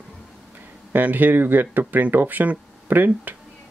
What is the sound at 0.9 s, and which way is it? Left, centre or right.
Speech, right.